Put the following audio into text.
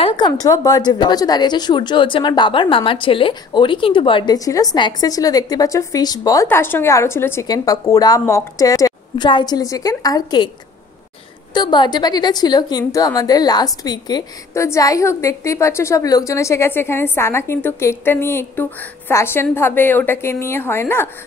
Welcome to a birthday vlog. দাঁড়িয়ে আছে সূর্য, হচ্ছে আমার বাবার মামার ছেলে, ওরই কিন্তু বার্থডে ছিল। স্ন্যাক্সে ছিল দেখতে পাচ্ছ ফিশ বল, তার সঙ্গে আরও ছিল chicken pakora, mocktail, dry chilli chicken আর কেক। তো বার্থডে পার্টিটা ছিল কিন্তু আমাদের লাস্ট উইকে। তো যাই হোক, দেখতেই পাচ্ছ সব লোকজন এসে গেছে এখানে। সানা কিন্তু কেকটা নিয়ে একটু ফ্যাশনভাবে ওটাকে নিয়ে হয় না,